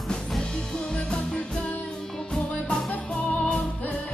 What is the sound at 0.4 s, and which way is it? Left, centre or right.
Music, centre.